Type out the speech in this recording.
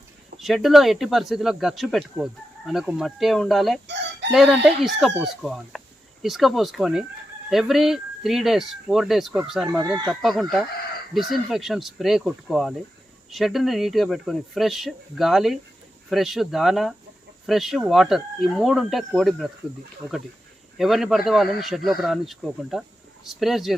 షెడ్డులో ఎట్టి పరిస్థితుల్లో గచ్చు పెట్టుకోవద్దు. మనకు మట్టే ఉండాలి, లేదంటే ఇసుక పోసుకోవాలి. ఇసుక పోసుకొని ఎవ్రీ 3 డేస్ 4 డేస్కి ఒకసారి మాత్రం తప్పకుండా డిస్ఇన్ఫెక్షన్ స్ప్రే కొట్టుకోవాలి. షెడ్డుని నీట్గా పెట్టుకొని ఫ్రెష్ గాలి, ఫ్రెష్ దానా, ఫ్రెష్ వాటర్, ఈ మూడు ఉంటే కోడి బ్రతుకుద్ది. ఒకటి, ఎవరిని పడితే వాళ్ళని షెడ్లోకి రానిచ్చుకోకుండా స్ప్రేస్.